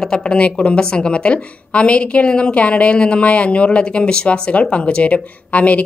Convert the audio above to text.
നടത്തപ്പെടുന്ന ഈ കുടുംബസംഗമത്തിൽ അമേരിക്കയിൽ നിന്നും കാനഡയിൽ നിന്നുമായി 500-ലധികം വിശ്വാസികൾ പങ്കുചേരും. അമേരിക്ക.